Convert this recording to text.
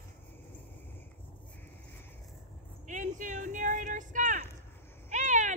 Into narrator Scott. And